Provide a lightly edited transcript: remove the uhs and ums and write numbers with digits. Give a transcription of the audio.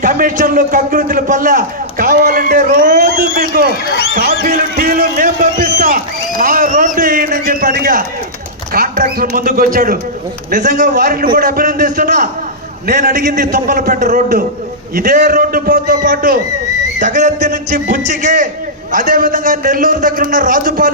కమిషన్లు కకృతులు పల్ల కావాలంటే రోజు మీకు కాఫీలు టీలు నేను పంపిస్తా, నా రోడ్డు వేయండి అని చెప్పి అడిగా. కాంట్రాక్టర్ ముందుకు వచ్చాడు. నిజంగా వారిని కూడా అభినందిస్తున్నా. నేను అడిగింది తుమ్మలపేట రోడ్డు. ఇదే రోడ్డు పోతో పాటు దగదర్తి నుంచి బుచ్చికి, అదేవిధంగా నెల్లూరు దగ్గర ఉన్న రాజుపాలెం.